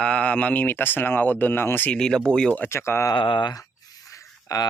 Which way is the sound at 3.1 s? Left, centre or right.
Left.